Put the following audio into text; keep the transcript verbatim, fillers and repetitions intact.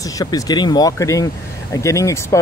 Is getting marketing and getting exposure.